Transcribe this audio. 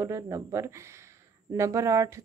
और नंबर 8।